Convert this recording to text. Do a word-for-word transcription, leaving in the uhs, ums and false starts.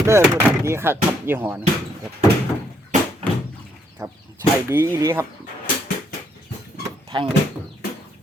เด้อรุ่นดีครับครับยี่ห้อนี้ครับ ครับใช้ดีอีหลีครับ ทางเล็ก